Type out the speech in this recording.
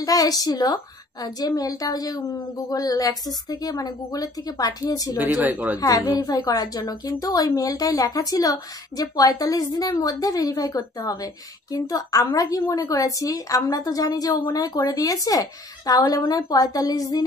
এসেছিল, যে মেলটা ওই যে গুগল অ্যাক্সেস থেকে, মানে গুগলের থেকে পাঠিয়েছিল, হ্যাঁ ভেরিফাই করার জন্য। কিন্তু ওই মেলটায় লেখা ছিল যে 45 দিনের মধ্যে ভেরিফাই করতে হবে। কিন্তু আমরা কি মনে করেছি, আমরা তো জানি যে ও মনে হয় করে দিয়েছে, তাহলে মনে হয় 45 দিন।